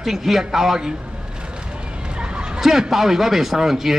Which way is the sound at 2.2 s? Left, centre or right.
Right.